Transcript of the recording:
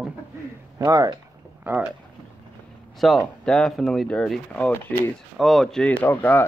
All right. All right. So, definitely dirty. Oh, jeez. Oh, jeez. Oh, God.